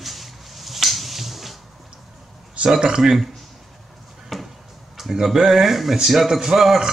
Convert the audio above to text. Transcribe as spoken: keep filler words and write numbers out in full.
זה התכווין. לגבי מציאת הטווח.